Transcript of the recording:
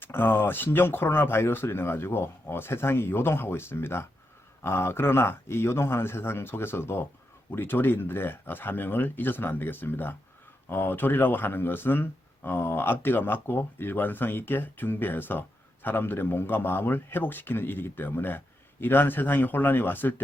신종 코로나 바이러스로 인해 가지고 세상이 요동하고 있습니다. 그러나 이 요동하는 세상 속에서도 우리 조리인들의 사명을 잊어서는 안 되겠습니다. 조리라고 하는 것은 앞뒤가 맞고 일관성 있게 준비해서 사람들의 몸과 마음을 회복시키는 일이기 때문에 이러한 세상이 혼란이 왔을 때.